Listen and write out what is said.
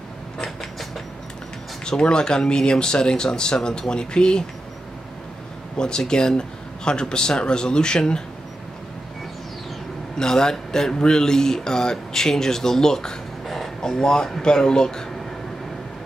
So we're like on medium settings on 720p. Once again, 100% resolution. Now that really changes the look, a lot better look.